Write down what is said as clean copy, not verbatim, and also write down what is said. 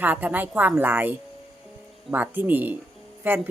ค่าทนายความหลาย บาดทีนี้แฟน